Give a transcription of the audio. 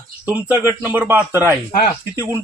तुमचा गट नंबर 72 आहे. हा. किती गुंठ?